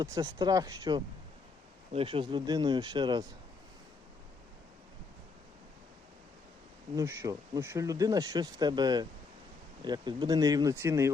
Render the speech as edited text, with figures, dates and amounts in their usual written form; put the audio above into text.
Це страх, що якщо з людиною ще раз. Ну що? Ну що людина щось в тебе якось буде нерівноцінний.